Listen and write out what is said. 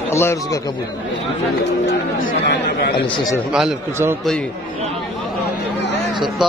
الله يرزقك أبوي. عليه الصلاة والسلام. معلم كل سنة وأنتم طيبين.